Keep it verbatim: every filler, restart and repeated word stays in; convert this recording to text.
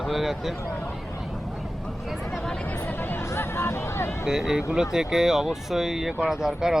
হয়ে গেছে। তো এইগুলো থেকে অবশ্যই ইয়ে করা দরকার।